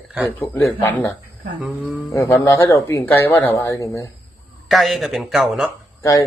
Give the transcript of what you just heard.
ครับ เลขฝันน่ะ ค่ะ เออ ฝันว่าเขาเจ้าปิ้งไก่มาถวายนี่แหม ไก่ก็เป็นเก้าเนาะ ไก่